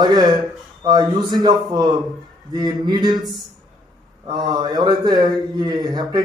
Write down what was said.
అలాగే using of the needles, ఎవరైతే ఈ హెపటైటిస్.